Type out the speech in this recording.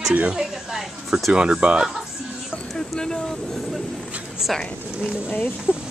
To you for 200 baht. Sorry, I didn't mean to wave.